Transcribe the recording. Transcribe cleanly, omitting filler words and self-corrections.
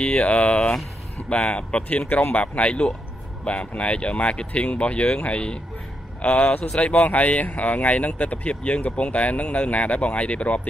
បាទប្រធានក្រុមបាទផ្នែកលក់បាទផ្នែក marketing របស់យើងហើយសួស្តីបងហើយថ្ងៃហ្នឹងទស្សនភាពយើងកំពុងតែនឹងនៅណាដែរបងអាចរៀបរាប់?